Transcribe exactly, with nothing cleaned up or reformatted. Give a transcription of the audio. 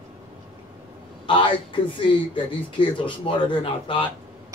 I concede that these kids are smarter than I thought.